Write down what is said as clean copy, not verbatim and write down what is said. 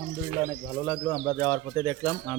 আলহামদুলিল্লাহ অনেক ভালো লাগলো। আমরা যাওয়ার পথে দেখলাম।